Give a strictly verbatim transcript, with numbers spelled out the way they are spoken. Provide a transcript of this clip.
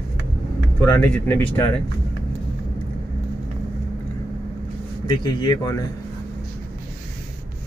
पुराने जितने भी स्टार हैं। देखिए ये कौन है।